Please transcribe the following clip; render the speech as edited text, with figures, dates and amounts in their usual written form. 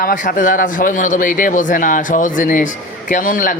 আমার সাথে যারা আছে সবাই মনে করবে এইটাই বোঝে না, সহজ জিনিস, কেমন লাগবে।